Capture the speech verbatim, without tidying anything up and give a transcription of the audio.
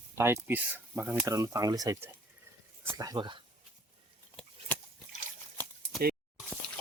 Tight piece बघा मित्रांनो, चांगली साईज आहे. कसला आहे बघा. एक.